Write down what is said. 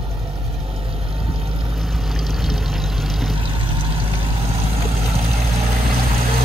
(no speech)